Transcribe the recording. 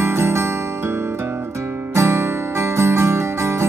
(no speech)